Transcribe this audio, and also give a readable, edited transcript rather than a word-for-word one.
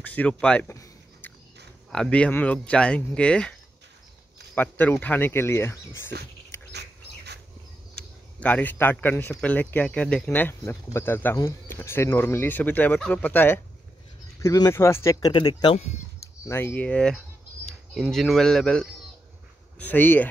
05। अभी हम लोग जाएंगे पत्थर उठाने के लिए। गाड़ी स्टार्ट करने से पहले क्या क्या देखना है मैं आपको बताता हूँ। ऐसे नॉर्मली सभी ड्राइवर को तो पता है, फिर भी मैं थोड़ा चेक करके देखता हूँ ना। ये engine oil level सही है।